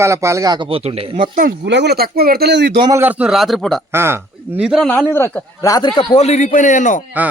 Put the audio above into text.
పాలు కాకపోతుండే. మొత్తం గులగుల తక్కువ పెడతలేదు. ఈ దోమలు కడుతున్నారు రాత్రిపూట. నిద్ర నా నిద్ర రాత్రి పోలు ఇరిగిపోయినాయి ఎన్నో.